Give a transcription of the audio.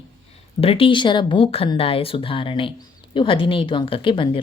ಬ್ರಿಟಿಷರ ಭೂ ಕಂದಾಯ ಸುಧಾರಣೆ. ಇವು 15 ಅಂಕಕ್ಕೆ ಬಂದಿರುವ.